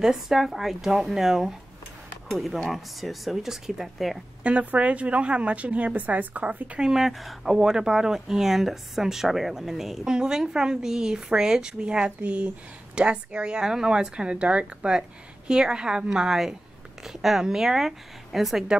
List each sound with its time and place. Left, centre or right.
0.0 s a woman's voice: centre
4.4 s a woman's voice: centre
6.9 s a woman's voice: centre